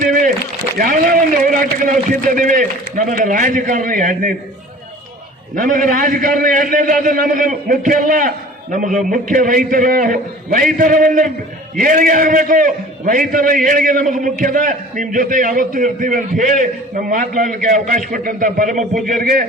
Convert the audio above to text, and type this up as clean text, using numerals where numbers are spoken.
ಯಾವುದೋ ಒಂದು ಹೋರಾಟಕ್ಕೆ ನಾವು ಸಿದ್ಧದೀವಿ. ನಮಗೆ ರಾಜಕಾರಣ ಎರಡನೇ, ನಮಗೆ ರಾಜಕಾರಣ ಎರಡನೇದು, ಅದು ನಮಗೆ ಮುಖ್ಯ ಅಲ್ಲ. ನಮಗೆ ಮುಖ್ಯ ರೈತರ ಒಂದು ಏಳಿಗೆ ಆಗಬೇಕು. ರೈತರ ಏಳಿಗೆ ನಮಗೆ ಮುಖ್ಯದ. ನಿಮ್ ಜೊತೆ ಯಾವತ್ತೂ ಇರ್ತೀವಿ ಅಂತ ಹೇಳಿ ನಮ್ಮ ಮಾತನಾಡಲಿಕ್ಕೆ ಅವಕಾಶ ಕೊಟ್ಟಂತ ಪರಮ ಪೂಜ್ಯರಿಗೆ.